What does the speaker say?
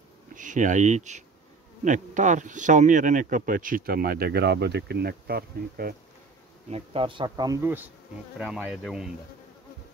Și aici nectar sau miere necăpăcită mai degrabă decât nectar, fiindcă nectar s-a cam dus, nu prea mai e de unde.